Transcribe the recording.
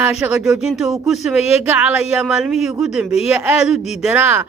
Shaqo joojinta uu ku sameeyey Gacal ayaa maalmihii ugu dambeeyey aada u diidanaa.